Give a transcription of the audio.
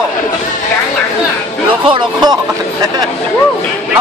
โลโก้โลโก้